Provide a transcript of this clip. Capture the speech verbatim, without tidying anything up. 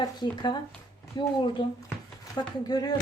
Dakika yoğurdum. Bakın görüyorsunuz.